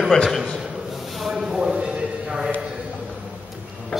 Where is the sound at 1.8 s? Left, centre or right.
Right.